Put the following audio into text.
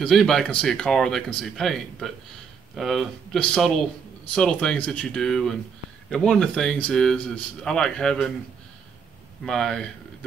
Because anybody can see a car and they can see paint, but just subtle things that you do. And one of the things is I like having my